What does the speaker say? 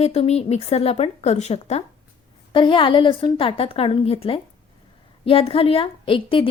हे तुम्ही मिक्सरला पण करू शकता. तर हे आलं लसूण ताटात काढून घेतलंय. यात घालूया 1 ते